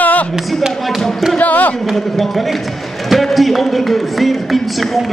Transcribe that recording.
We zien daar Mike van terug, gelukkig, want wellicht duikt hij onder de 14 seconden.